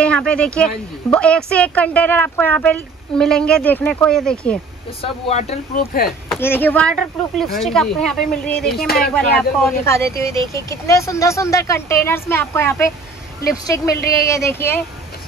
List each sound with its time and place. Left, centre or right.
0.0 s speech: centre
5.0 s speech: left
6.0 s speech: centre
8.7 s speech: left
9.0 s speech: centre
14.1 s speech: centre